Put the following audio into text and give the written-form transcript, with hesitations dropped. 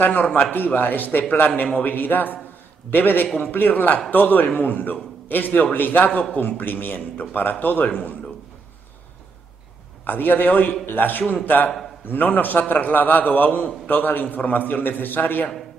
Esta normativa, este plan de movilidad, debe de cumplirla todo el mundo. Es de obligado cumplimiento para todo el mundo. A día de hoy, la Xunta no nos ha trasladado aún toda la información necesaria.